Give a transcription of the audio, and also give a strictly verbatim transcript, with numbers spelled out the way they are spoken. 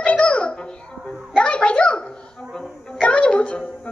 Придумал. Давай пойдем кому-нибудь.